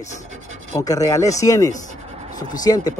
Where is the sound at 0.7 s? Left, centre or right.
Centre.